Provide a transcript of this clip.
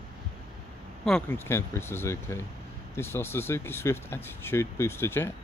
Welcome to Canterbury Suzuki. This is our Suzuki Swift Attitude Boosterjet.